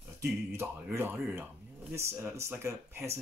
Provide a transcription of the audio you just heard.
It's like a peasant.